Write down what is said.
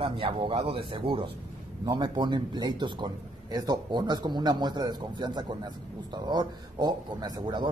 A mi abogado de seguros no me ponen pleitos con esto, o no es como una muestra de desconfianza con mi ajustador o con mi asegurador.